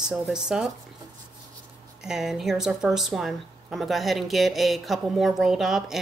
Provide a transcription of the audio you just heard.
Seal this up. And here's our first one. I'm gonna go ahead and get a couple more rolled up.